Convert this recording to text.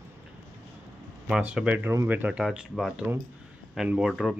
Master bedroom with attached bathroom and wardrobe.